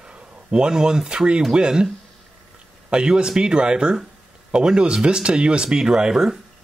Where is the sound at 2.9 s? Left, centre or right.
Centre.